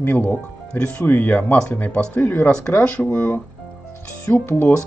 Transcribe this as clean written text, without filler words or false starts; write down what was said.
Мелок. Рисую я масляной пастелью и раскрашиваю всю плоскость.